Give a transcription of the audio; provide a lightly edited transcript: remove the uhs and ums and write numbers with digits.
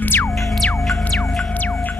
(no speech)